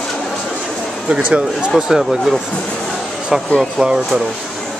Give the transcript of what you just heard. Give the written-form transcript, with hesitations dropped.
Look, it's supposed to have like little sakura flower petals.